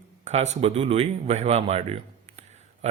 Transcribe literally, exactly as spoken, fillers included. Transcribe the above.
ખાસું બધું લોહી વહેવા માંડ્યું.